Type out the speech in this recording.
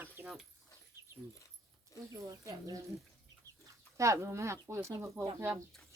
พี่น้อง รู้สึกว่าแซ่บเลย แซ่บอยู่ไหมครับกูอยู่ข้างโคเครื่อง